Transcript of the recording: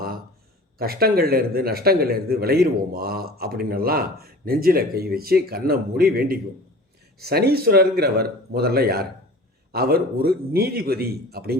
கஷ்டங்கள்லேருந்து நஷ்டங்கள்லேருந்து விலகிடுவோமா அப்படின்னெல்லாம் நெஞ்சில் கை வச்சு கண்ணை மூடி வேண்டிக்குவோம். சனீஸ்வரருங்கிறவர் முதல்ல யார்? அவர் ஒரு நீதிபதி.